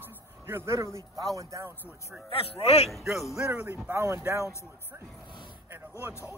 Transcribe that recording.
You're literally bowing down to a tree. That's right. You're literally bowing down to a tree. And the Lord told